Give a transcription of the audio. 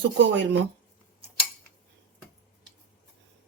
सुको होईल मग.